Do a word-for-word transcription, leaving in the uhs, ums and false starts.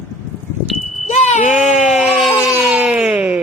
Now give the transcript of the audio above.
Yeay.